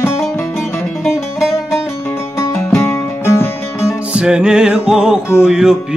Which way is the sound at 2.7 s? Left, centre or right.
Left.